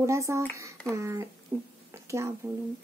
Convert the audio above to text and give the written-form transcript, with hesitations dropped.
थोड़ा सा क्या बोलूँ।